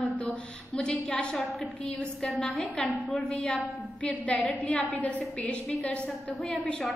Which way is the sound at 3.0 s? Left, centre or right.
Left.